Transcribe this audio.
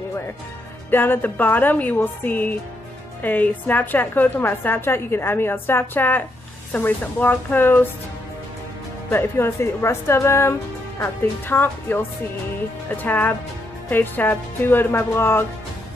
Anywhere. Down at the bottom, you will see a Snapchat code for my Snapchat. You can add me on Snapchat, some recent blog posts. But if you want to see the rest of them, at the top, you'll see a tab, page tab to go to my blog.